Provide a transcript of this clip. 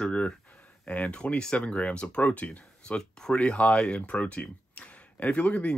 Sugar, and 27 grams of protein. So it's pretty high in protein. And if you look at the